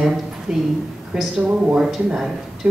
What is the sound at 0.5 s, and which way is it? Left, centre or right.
Speech, centre.